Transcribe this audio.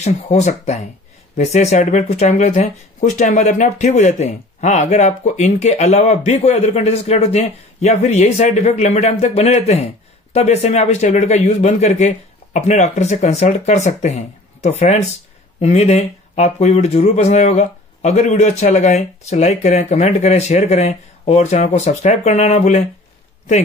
हो सकता है। वैसे साइड इफेक्ट कुछ टाइम के लिए होते हैं, कुछ टाइम बाद अपने आप ठीक हो जाते हैं। हाँ, अगर आपको इनके अलावा भी कोई other condition create होती हैं या फिर यही साइड इफेक्ट लंबे टाइम तक बने रहते हैं, तब ऐसे में आप इस टेबलेट का यूज बंद करके अपने डॉक्टर से कंसल्ट कर सकते हैं। तो फ्रेंड्स, उम्मीद है आपको ये वीडियो जरूर पसंद आया होगा। अगर वीडियो अच्छा लगा है तो लाइक करें, कमेंट करें, शेयर करें और चैनल को सब्सक्राइब करना ना भूलें। Thank.